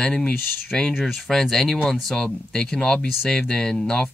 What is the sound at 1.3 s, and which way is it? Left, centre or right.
Speech, centre.